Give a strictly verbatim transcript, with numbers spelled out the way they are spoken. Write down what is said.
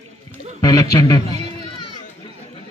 पहिला चेंडू.